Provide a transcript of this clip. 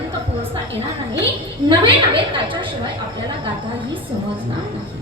पोहोचता येणार नाही. नवे नवे त्याच्याशिवाय आपल्याला गाथा ही समजणार नाही.